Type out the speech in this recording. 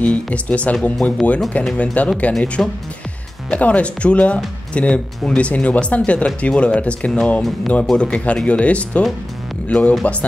Y esto es algo muy bueno que han inventado, que han hecho. La cámara es chula, tiene un diseño bastante atractivo, la verdad es que no me puedo quejar yo de esto, lo veo bastante.